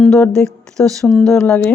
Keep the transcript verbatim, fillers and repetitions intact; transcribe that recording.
সুন্দর দেখতে তো সুন্দর লাগে।